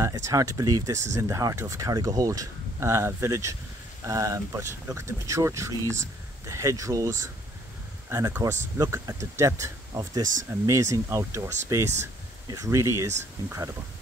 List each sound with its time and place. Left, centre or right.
0.0 s speech: right
0.9 s speech: right
8.4 s speech: right